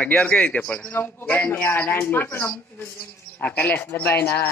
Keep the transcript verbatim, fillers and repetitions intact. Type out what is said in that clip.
ગેર કઈ રીતે પડે? ગેરની આ દાંડલી છે. આ કલેશ દબાઈને.